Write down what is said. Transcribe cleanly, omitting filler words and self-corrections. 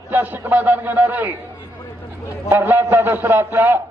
ऐतिहासिक मैदान घेणारे प्रल्हादचा दुसरा त्या.